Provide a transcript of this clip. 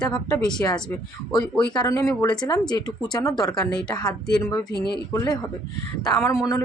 ভাবটা বেশি আসবে। ওই কারণে আমি বলেছিলাম যে একটু কুচানোর দরকার নেই, এটা হাত দিয়ে এরমভাবে ভেঙে করলে হবে। তা আমার মনে হলো।